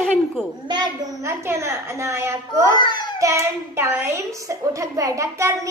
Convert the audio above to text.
बहन को? मैं दूंगा क्या अनाया को 10 टाइम्स उठक बैठक करनी।